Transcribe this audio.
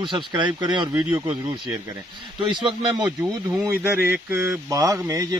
Subscribe करें और video को ज़रूर शेयर करें। तो इस वक्त मैं मौजूद हूँ इधर एक बाग में। ये।